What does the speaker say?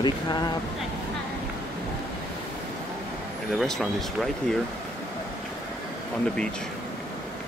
สวัสดีครับ And the restaurant is right here on the beach.